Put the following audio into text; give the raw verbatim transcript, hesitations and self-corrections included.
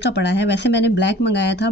का पड़ा है। वैसे मैंने ब्लैक मंगाया था।